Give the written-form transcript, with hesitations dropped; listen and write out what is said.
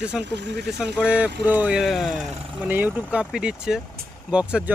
Competition করে পুরো মানে ইউটিউব কাঁপিয়ে দিচ্ছে বক্সের।